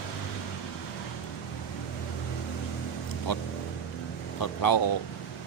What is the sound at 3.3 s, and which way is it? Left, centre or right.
Speech, left.